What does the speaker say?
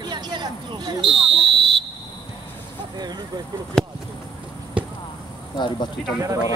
Lui è quello più alto. La ribattuta lì però.